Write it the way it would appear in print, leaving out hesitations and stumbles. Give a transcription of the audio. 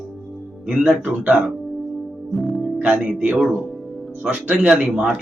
విన్నట్టు ఉంటారు. కానీ దేవుడు స్పష్టంగా నీ మాట.